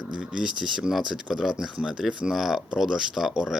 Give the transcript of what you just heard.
217 квадратних метрів на продаж та оренду.